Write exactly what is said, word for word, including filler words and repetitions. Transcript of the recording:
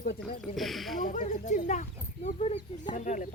వచ్చిందా? దీనికి వచ్చిందా? దానికి వచ్చిందా? చల్లరాలే.